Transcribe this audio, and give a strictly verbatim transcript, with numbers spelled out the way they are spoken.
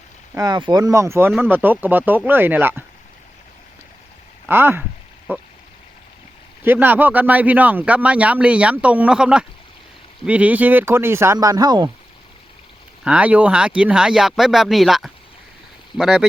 อ่าฝนมองฝนมันบ่ตกก็บ่ตกเลยนี่ล่ะ อ่ะ คลิปหน้าพ้อกันใหม่พี่น้อง กลับมายามลียามตรงเนาะครับเนาะ วิถีชีวิตคนอีสานบ้านเฮา หาอยู่หากินหาอยากไปแบบนี้ล่ะ บ่ได้ไป